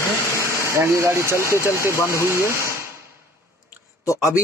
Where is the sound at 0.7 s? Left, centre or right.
Right.